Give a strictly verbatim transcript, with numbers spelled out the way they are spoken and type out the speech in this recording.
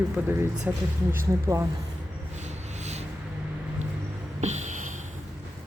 Подивіться технічний план.